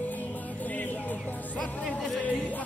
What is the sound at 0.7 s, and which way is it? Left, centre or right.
Music, left.